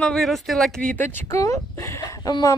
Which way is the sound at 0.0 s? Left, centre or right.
Centre.